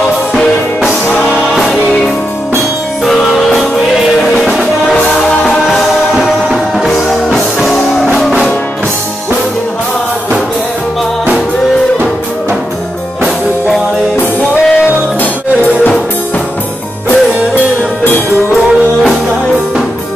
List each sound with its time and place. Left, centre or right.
1.5 s music: centre
3.1 s music: centre
14.6 s music: centre
15.6 s music: left
18.0 s music: left